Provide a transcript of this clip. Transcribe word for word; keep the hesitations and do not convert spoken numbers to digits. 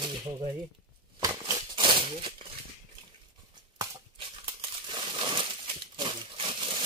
होगा ये। ये।